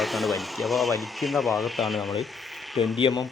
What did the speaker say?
ഭാഗത്താണ് വലിക്കുക. അപ്പോൾ ആ വലിക്കുന്ന ഭാഗത്താണ് നമ്മൾ 20 mm.